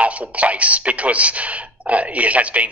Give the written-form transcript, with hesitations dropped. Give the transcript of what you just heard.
Powerful place because it has been.